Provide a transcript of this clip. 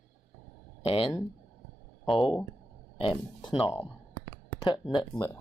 N O M ថ្នមថនម។